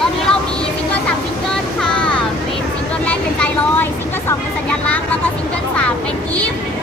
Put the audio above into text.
ตอนนี้เรามีซิงเกิล3ซิงเกิลค่ะ เป็นซิงเกิลแรกเป็นใจลอย ซิงเกิล2เป็นสัญลักษณ์ แล้วก็ซิงเกิล3เป็น If.